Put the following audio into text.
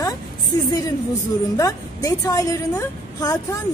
Sizlerin huzurunda detaylarını Hakan